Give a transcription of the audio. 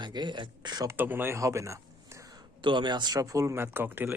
আগে, এক সপ্তাহ মনে হয় হবে না। তো আমি আশরাফুল ম্যাথ ককটেল।